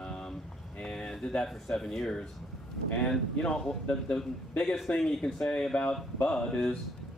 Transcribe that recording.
And did that for 7 years. And, you know, the biggest thing you can say about Bud is